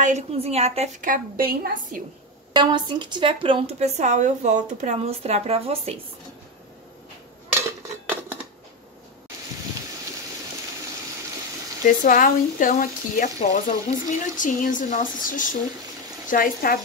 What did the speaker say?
Ele cozinhar até ficar bem macio. Então, assim que tiver pronto, pessoal, eu volto pra mostrar pra vocês. Pessoal, então aqui, após alguns minutinhos, o nosso chuchu já está